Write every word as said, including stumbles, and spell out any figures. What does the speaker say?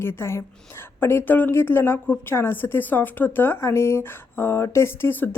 घेत आहे. पनीर तळून घेतलं ना, खूप छान असं ते सॉफ्ट होतं आणि टेस्टीसुद्धा.